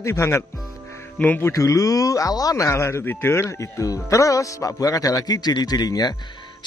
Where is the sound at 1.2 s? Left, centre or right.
Left.